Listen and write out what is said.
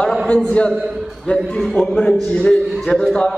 تارىق بىن زىياد 711-يىلى جەبىلى تارىق.